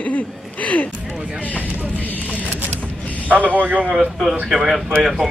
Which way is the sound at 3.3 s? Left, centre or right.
Right.